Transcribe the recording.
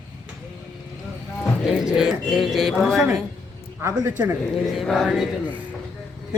జై జై జై జై భవానీ. ఆకులు తెచ్చాను. జై జై భవానీ.